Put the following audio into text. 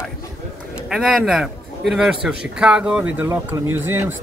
And then University of Chicago with the local museums.